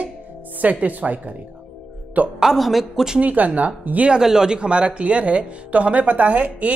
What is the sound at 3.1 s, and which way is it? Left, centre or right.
Speech, right.